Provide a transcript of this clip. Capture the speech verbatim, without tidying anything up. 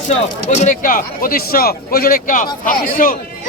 পঁচিশ টাকা, পঁচিশশো পঁচিশ টাকা, ছাব্বিশশো।